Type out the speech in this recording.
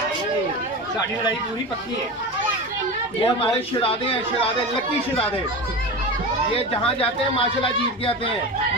साड़ी लड़ाई पूरी पक्की है। ये हमारे शहजादे हैं, शहजादे, लकी शहजादे। ये जहाँ जाते हैं माशाल्लाह जीत के आते हैं।